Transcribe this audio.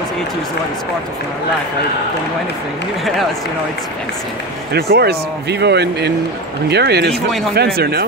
Was 8 years old, it's part of my life. I don't know anything else, you know, it's fencing. And of course, Vivo in Hungarian is fencer, no?